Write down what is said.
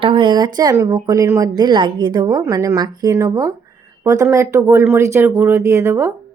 হয়ে গেছে, আমি ব্রোকলির মধ্যে লাগিয়ে দেবো, মানে মাখিয়ে নেবো। প্রথমে একটু গোলমরিচের গুঁড়ো দিয়ে দেবো।